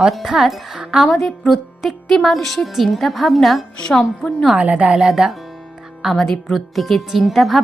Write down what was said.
অর্থাৎ আমাদের প্রত্যেকটি মানুষের চিন্তাভাবনা সম্পূর্ণ আলাদা আলাদা। আমাদের প্রত্যেকের চিন্তাভাবনা।